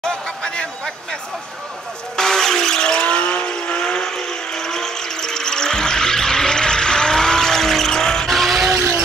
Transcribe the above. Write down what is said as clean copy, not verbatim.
Ô, Capanema, vai começar o show.